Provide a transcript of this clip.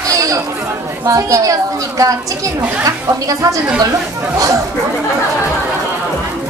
생일이었으니까 치킨 먹을까? 언니가 사주는 걸로?